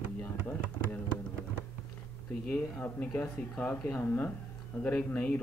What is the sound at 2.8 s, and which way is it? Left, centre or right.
A man's voice, centre.